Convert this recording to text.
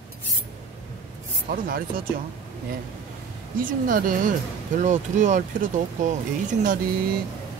바로 날이 서죠. 예. 이중날을 별로 두려워할 필요도 없고, 예, 이중날이.